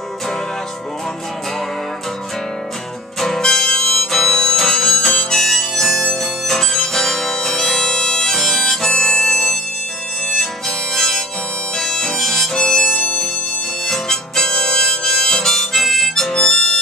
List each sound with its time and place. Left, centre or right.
3.2 s music: centre
3.4 s harmonica: centre
6.4 s music: centre
8.4 s harmonica: centre
11.0 s harmonica: centre
16.3 s harmonica: left